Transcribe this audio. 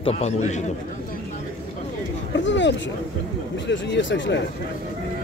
Tam panu idzie to. Bardzo dobrze. Myślę, że nie jest tak źle.